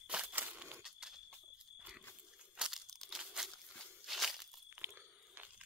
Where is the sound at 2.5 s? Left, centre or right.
Centre.